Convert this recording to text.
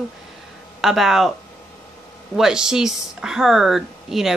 about what she's heard, you know,